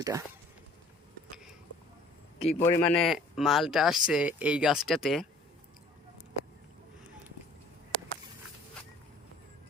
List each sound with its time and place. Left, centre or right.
0.0 s speech: centre
2.4 s a man's voice: centre
2.8 s speech: centre